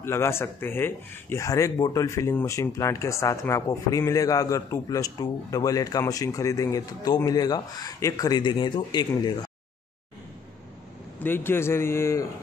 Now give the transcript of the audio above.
लगा सकते हैं। ये हर एक बोतल filling machine plant के साथ में आपको फ्री मिलेगा। अगर 2+2 88 का मशीन खरीदेंगे तो 2 मिलेगा, एक खरीदेंगे तो एक मिलेगा। देखिए सर, ये।